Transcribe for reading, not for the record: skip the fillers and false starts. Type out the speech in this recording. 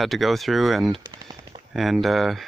Had to go through and